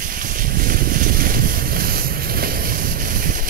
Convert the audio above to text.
(no speech)